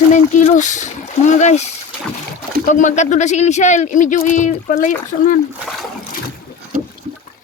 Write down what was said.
9 kilos, mga guys. Pag magkadto na si Elisha, medyo ipalayo sa unahan.